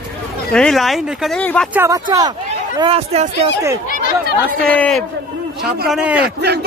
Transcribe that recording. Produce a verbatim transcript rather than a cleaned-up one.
এই লাইন এখানে, এই বাচ্চা বাচ্চা, এ আস্তে আস্তে আস্তে আস্তে, সাবধানে।